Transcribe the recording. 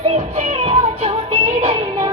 ఆ చోటేదైనా.